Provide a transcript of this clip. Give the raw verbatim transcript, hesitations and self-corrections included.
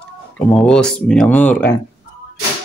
Como vos, mi amor. Ah.